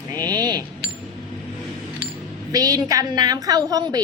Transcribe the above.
นี่ ซีลกันน้ำเข้าห้องเบ